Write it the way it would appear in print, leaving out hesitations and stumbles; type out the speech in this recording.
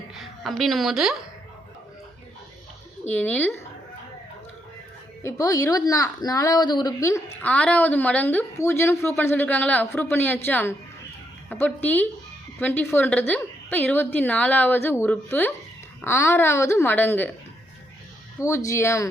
அப்படின்னும் போது, எனில் இப்போது 24வது உறுப்பின் ஆறாவது மடங்கு பூஜ்ஜியம் ப்ரூவ் பண்ண சொல்லியிருக்காங்களா? ப்ரூவ் பண்ணியாச்சா? அப்போ T24ன்றது இப்போ 24வது உறுப்பு ஆறாவது மடங்கு பூஜ்ஜியம்.